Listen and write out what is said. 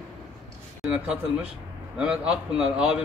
Katılmış Mehmet Akpınar abi.